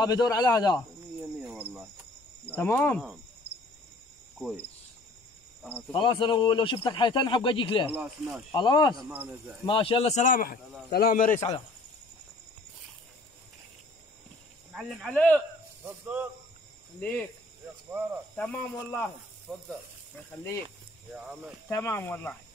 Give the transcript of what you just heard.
بدور على هذا. مية مية والله. تمام. كويس. خلاص أنا لو شفتك حي تاني حبقى أجيك ليه. خلاص ماشي. خلاص تمام يا زعيم. ماشي، يلا سلام حي. سلام يا ريس علاء. معلم علاء. تفضل. خليك. يا أخبارك؟ تمام والله. تفضل. يخليك. يا عمي. تمام والله.